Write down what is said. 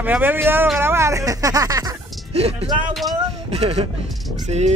Me había olvidado grabar. El agua. Sí.